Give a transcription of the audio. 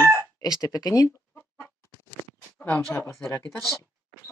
este pequeñín. Vamos a proceder a quitárselo.